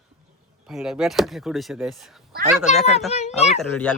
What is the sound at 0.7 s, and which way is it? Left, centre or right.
Speech, centre.